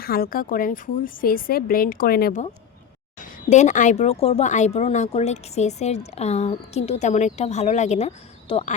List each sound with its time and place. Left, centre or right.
0.0 s a woman's voice: left